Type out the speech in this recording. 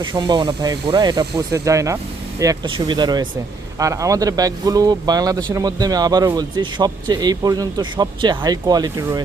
সম্ভাবনা থাকে গোড়া, এটা পচে যায় না, এই একটা সুবিধা রয়েছে। আর আমাদের ব্যাগগুলো বাংলাদেশের মধ্যে আমি আবারও বলছি, সবচেয়ে এই পর্যন্ত সবচেয়ে হাই কোয়ালিটির রয়েছে।